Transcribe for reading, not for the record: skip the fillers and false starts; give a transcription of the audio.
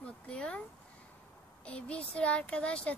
Mutluyum. Bir sürü arkadaşla.